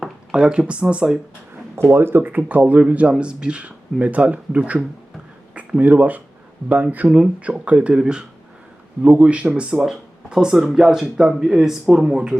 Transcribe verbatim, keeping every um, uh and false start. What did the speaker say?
Ayak yapısına sahip, kolaylıkla tutup kaldırabileceğimiz bir metal döküm tutma yeri var. BenQ'nun çok kaliteli bir logo işlemesi var. Tasarım gerçekten bir e-spor monitörü.